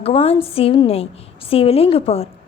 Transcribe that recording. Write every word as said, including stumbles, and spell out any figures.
ભગવાન શિવની શિવલિંગ પર.